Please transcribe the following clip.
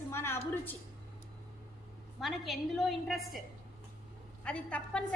మన అభిరుచి, మనకి ఎందులో ఇంట్రెస్ట్, అది తప్పనిసరి.